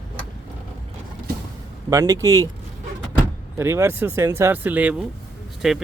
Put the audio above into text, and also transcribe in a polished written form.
బండికి reverse sensors లేవు. Step.